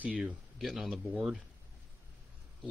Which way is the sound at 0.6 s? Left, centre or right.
Centre.